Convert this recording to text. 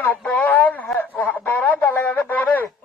Booraan baa lagaga booday.